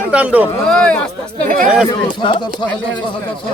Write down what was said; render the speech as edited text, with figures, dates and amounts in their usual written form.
টান।